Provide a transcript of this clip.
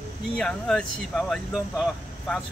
阴阳二气把我拢把我发出。